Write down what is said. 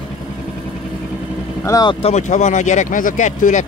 Leadtam, hogyha van a gyerek, mert ez a kettő lett.